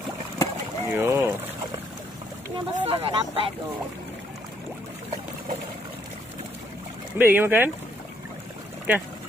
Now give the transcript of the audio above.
Yo. Yang besar tak dapat tu. Ambil lagi makan. Kan?